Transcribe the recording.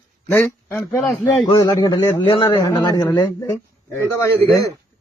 লে। কই লাঠি ঘন্টা লে, লে না রে, হ্যান্ডা লাঠি ঘন্টা লে, লে।